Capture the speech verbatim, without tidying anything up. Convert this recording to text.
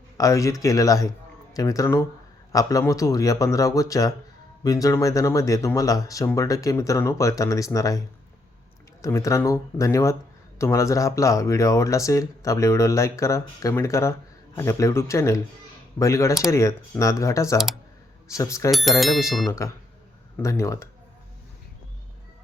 आयोजित केलेला आहे. तर मित्रांनो, आपला मथुर या पंधरा ऑगस्टच्या बिनजोड मैदानामध्ये तुम्हाला शंभर टक्के मित्रांनो पळताना दिसणार आहे. तर मित्रांनो, धन्यवाद. तुम्हाला जर हा आपला व्हिडिओ आवडला असेल तर आपल्या व्हिडिओला लाईक करा, कमेंट करा आणि आपल्या यूट्यूब चॅनल बैलगाडा शर्यत नादघाटाचा सबस्क्राईब करायला विसरू नका. धन्यवाद.